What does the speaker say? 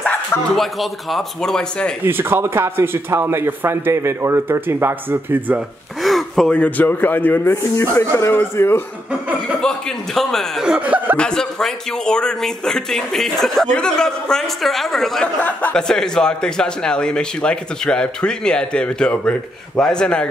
Do I call the cops? What do I say? You should call the cops and you should tell them that your friend David ordered 13 boxes of pizza, pulling a joke on you and making you think that it was you. You fucking dumbass. As a prank, you ordered me 13 pizzas. You're the best prankster ever. Like, that's today's vlog. Thanks for watching Ellie. Make sure you like and subscribe. Tweet me at David Dobrik. Liza and I are